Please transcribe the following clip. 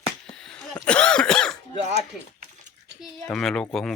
જો આઠી. તમે લોકો શું?